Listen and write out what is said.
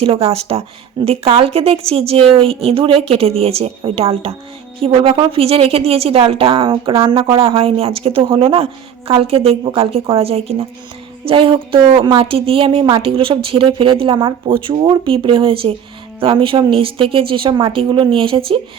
গাছটা। দিয়ে কালকে দেখছি যে ওই ইঁদুরে কেটে দিয়েছে ওই ডালটা। কি বলবো, এখনও ফ্রিজে রেখে দিয়েছি ডালটা, রান্না করা হয়নি, আজকে তো হলো না, কালকে দেখবো কালকে করা যায় কিনা। যাই হোক, তো মাটি দিয়ে আমি মাটিগুলো সব ঝেড়ে ফেলে দিলাম। আর প্রচুর পিঁপড়ে হয়েছে, তো আমি সব নিচ থেকে যেসব মাটিগুলো নিয়ে এসেছি।